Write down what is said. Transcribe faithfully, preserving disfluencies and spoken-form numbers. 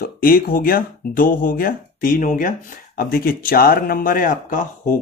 तो एक हो गया, दो हो गया, तीन हो गया। अब देखिए चार नंबर है आपका हो।